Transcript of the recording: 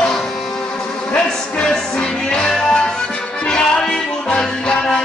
Es que si vieras, traigo unas ganas.